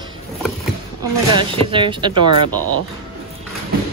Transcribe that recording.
Oh my gosh, these are adorable.